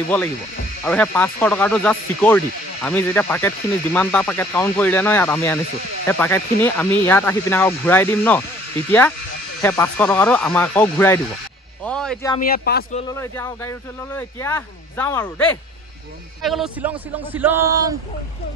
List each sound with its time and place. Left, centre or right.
0.8 s speech: centre
9.6 s speech: centre
11.8 s a sound: centre
12.4 s speech: left
13.1 s speech: centre